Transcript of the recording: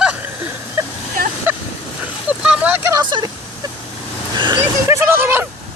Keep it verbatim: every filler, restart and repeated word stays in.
Yeah. Oh, Pamela, get off it. There's another one.